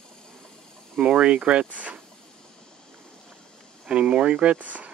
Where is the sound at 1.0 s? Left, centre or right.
Right.